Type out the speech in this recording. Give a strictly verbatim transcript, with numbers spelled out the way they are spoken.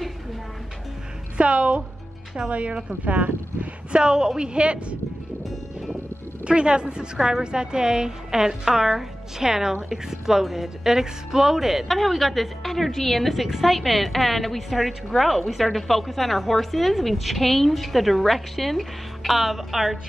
So, Stella, you're looking fat. So we hit three thousand subscribers that day and our channel exploded. It exploded. Somehow we got this energy and this excitement and we started to grow. We started to focus on our horses. We changed the direction of our